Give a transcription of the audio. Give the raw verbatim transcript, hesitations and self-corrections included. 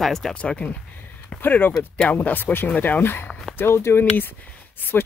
Sized up so I can put it over down without squishing the down. Still doing these switch.